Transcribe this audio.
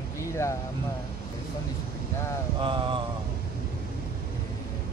Tranquila, más son disciplinados.